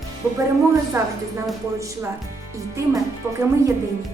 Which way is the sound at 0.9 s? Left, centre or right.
Centre.